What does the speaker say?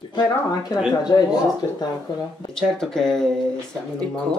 Però anche la tragedia dello spettacolo. Certo che siamo in un mondo